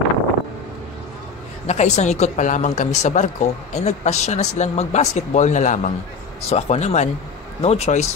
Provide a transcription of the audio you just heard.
Nakaisang ikot pa lamang kami sa barko ay nagpasya na silang mag-basketball na lamang. So ako naman, no choice.